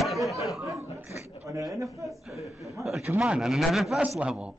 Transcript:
On an NFS level, come on. Come on, on an NFS level.